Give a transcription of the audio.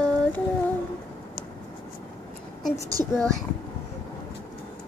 And it's a cute little hat.